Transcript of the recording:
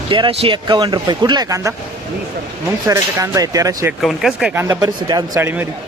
1351 रुपये. कुठला आहे कांदा? मुंगसऱ्याचा कांदा आहे, 1351. कसं काय कांदा परिस्थिती आज चाळीमध्ये?